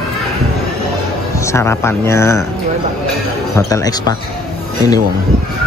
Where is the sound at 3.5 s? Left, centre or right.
Centre.